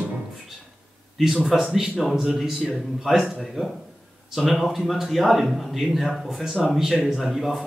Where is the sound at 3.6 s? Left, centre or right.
Centre.